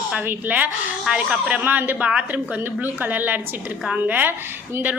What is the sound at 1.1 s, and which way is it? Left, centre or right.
Speech, centre.